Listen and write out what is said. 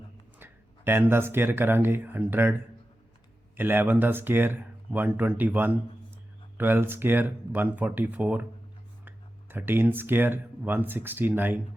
10 دا سکوائر کراں گے 100، 11 دا square 121، 12 square 144، 13 square 169۔